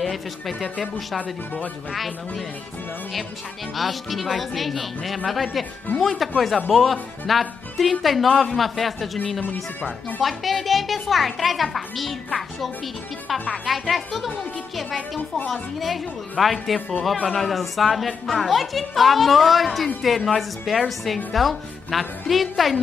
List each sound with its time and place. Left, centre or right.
0.0 s a woman's voice: centre
1.2 s speech: left
1.9 s a woman's voice: centre
3.7 s a woman's voice: centre
9.4 s speech: left
10.2 s a woman's voice: centre
15.5 s a woman's voice: centre